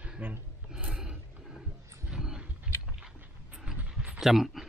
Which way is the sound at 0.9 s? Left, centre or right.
Centre.